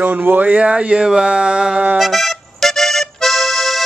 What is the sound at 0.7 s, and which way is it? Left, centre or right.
Speech, centre.